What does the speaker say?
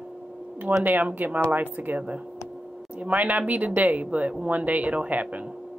One day I'm gonna get my life together. It might not be today, but one day it'll happen.